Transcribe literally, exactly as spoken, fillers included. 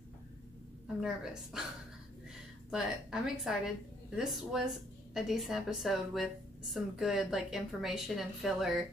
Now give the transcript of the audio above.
I'm nervous, but I'm excited. This was a decent episode with some good like information and filler.